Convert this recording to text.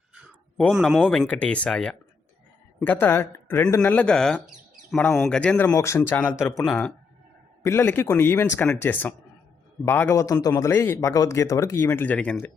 ఓం నమో వెంకటేశాయ. గత 2 నెలలుగా మనం గజేంద్ర మోక్షం ఛానల్ తరపున పిల్లలకి కొన్ని ఈవెంట్స్ కండక్ట్ చేస్తాం. భాగవతంతో మొదలై భగవద్గీత వరకు ఈవెంట్లు జరిగింది.